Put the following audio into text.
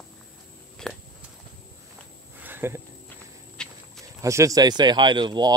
Okay. I should say hi to the vlog.